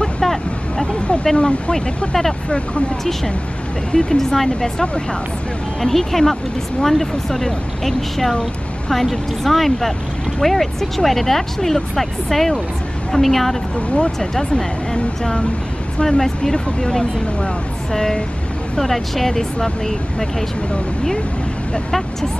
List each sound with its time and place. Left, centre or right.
0.2 s hubbub: centre
1.2 s speech: centre
3.9 s speech: centre
13.7 s speech: left
16.0 s speech: centre